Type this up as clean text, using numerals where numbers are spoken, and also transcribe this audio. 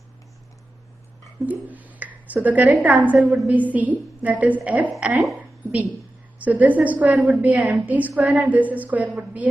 Okay. So the correct answer would be C, that is F and B. So this square would be an empty square and this square would be